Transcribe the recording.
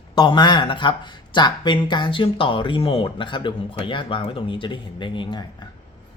ต่อมานะครับ จะเป็นการเชื่อมต่อรีโมทนะครับ เดี๋ยวผมขออนุญาตวางไว้ตรงนี้จะได้เห็นได้ง่ายๆอ่ะ